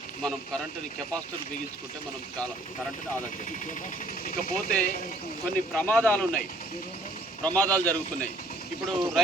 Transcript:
మనం కరెంటుని కెపాసిటర్ బిగించుకుంటే మనం చాలా కరెంటుని ఆదా చేస్తాం. ఇకపోతే కొన్ని ప్రమాదాలు ఉన్నాయి, ప్రమాదాలు జరుగుతున్నాయి. ఇప్పుడు.